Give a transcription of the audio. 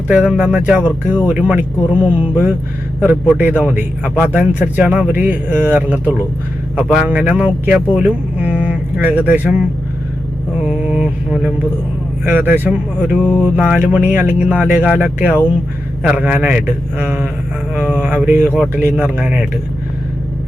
പ്രത്യേകത എന്താണെന്ന് വെച്ചാൽ അവർക്ക് 1 മണിക്കൂർ മുമ്പ് റിപ്പോർട്ട് ചെയ്താൽ മതി. അപ്പോൾ അതനുസരിച്ചാണ് അവർ ഇറങ്ങത്തുള്ളൂ. അപ്പോൾ അങ്ങനെ നോക്കിയാൽ പോലും ഏകദേശം 9, ഏകദേശം ഒരു 4 മണി അല്ലെങ്കിൽ 4:15 ആവും ഇറങ്ങാനായിട്ട്, അവർ ഹോട്ടലിൽ നിന്ന് ഇറങ്ങാനായിട്ട്.